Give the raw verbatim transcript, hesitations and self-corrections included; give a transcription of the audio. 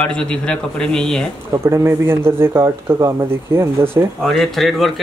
जो दिख रहा है कपड़े में ही है। कपड़े में भी अंदर से आर्ट का काम है, देखिए अंदर से। और ये थ्रेड वर्क।